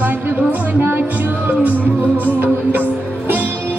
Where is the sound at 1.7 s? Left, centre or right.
Left.